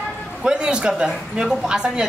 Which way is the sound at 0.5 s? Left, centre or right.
Centre.